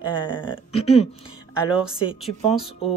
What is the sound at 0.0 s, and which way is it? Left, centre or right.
Speech, centre.